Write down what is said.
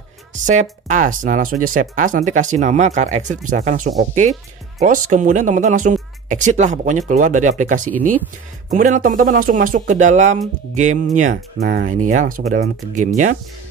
Save as. Nah, langsung aja save as, nanti kasih nama CarX Street misalkan, langsung oke, close. Kemudian teman-teman langsung exit lah, pokoknya keluar dari aplikasi ini. Kemudian teman-teman langsung masuk ke dalam gamenya. Nah, ini ya, langsung ke dalam ke gamenya.